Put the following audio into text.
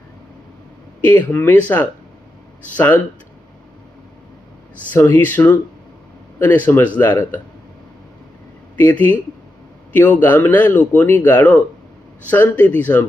એ હંમેશા શાંત, સહિષ્ણુ અને સમજદાર હતા. તેથી તેઓ ગામના લોકોની ગાળો શાંતિથી સાંભળતા.